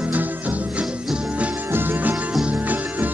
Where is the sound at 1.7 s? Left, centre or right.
Right.